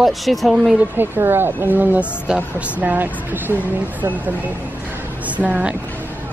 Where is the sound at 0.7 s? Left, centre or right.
Right.